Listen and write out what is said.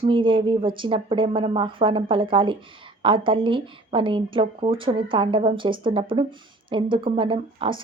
లక్ష్మీదేవి వచ్చినప్పుడే మనం ఆహ్వానం పలకాలి. ఆ తల్లి మన ఇంట్లో కూర్చొని తాండవం చేస్తున్నప్పుడు ఎందుకు మనం ఆ